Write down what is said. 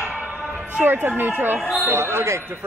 Shorts of neutral. Okay.